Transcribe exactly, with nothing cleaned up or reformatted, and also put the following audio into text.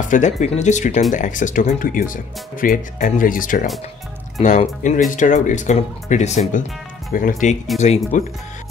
After that, we're gonna just return the access token to user. Create and register route. Now in register route, it's gonna be pretty simple. We're gonna take user input.